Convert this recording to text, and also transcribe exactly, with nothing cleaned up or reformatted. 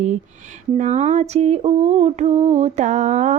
નાચી ઉઠું.